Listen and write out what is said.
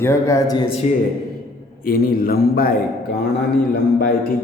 મધ્યગા જે છે એની લંબાઈ કર્ણની લંબાઈથી.